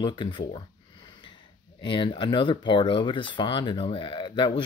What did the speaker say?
Looking for. And another part of it is finding them. That was